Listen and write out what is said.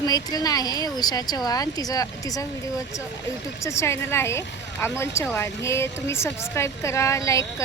मैत्रीण आहे उषा चव्हाण, तिचा व्हिडिओचं यूट्यूबचं चॅनल आहे अमोल चव्हाण. हे तुम्ही सबस्क्राईब करा, लाईक करा.